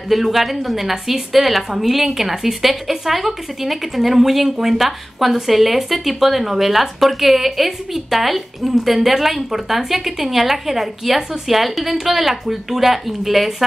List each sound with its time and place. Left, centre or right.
0.1 s a woman's voice: centre